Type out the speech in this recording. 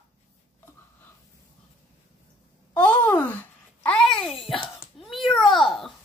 Oh, hey, Mira.